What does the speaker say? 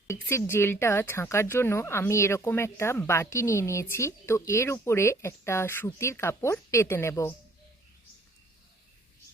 Flaxseed জেলটা ছাঁকার জন্য আমি এরকম একটা বাটি নিয়ে নিয়েছি। তো এর উপরে একটা সুতির কাপড় পেতে নেব।